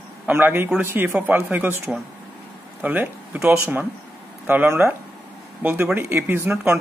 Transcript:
আমরা আগেই করেছি f of alpha equals to 1, তাহলে দুটো অসমান, তাহলে আমরা বলতে পারি F is not.